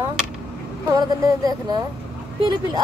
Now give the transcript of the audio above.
हमरा तो नहीं देखना। पीले पीले।